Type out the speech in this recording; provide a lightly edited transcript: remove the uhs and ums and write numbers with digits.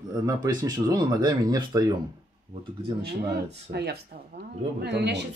На поясничную зону ногами не встаем. Вот где начинается. А я встала. Ребра, там.